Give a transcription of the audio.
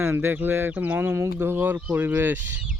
দেখলে একটা মনোমুগ্ধকর পরিবেশ।